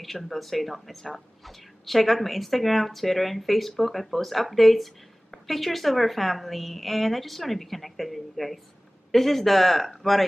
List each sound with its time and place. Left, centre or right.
0.0 s speech: centre